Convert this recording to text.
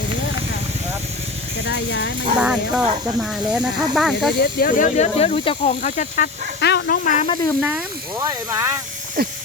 เยอะนะคะ จะได้ย้ายมาอยู่ บ้านก็จะมาแล้วนะคะ บ้านก็ เดี๋ยวเดี๋ยวเดี๋ยวเดี๋ยวเดี๋ยวดูเจ้าของเขาชัดๆอ้าวน้องหมามาดื่มน้ำ โอ้ยไอ้หมา